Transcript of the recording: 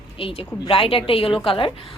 এই যে খুব ব্রাইট একটা ইয়েলো কালার।